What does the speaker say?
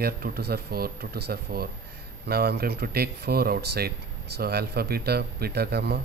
Here 2 2s are 4, 2 2s are 4. Now I'm going to take 4 outside. So alpha beta, beta gamma.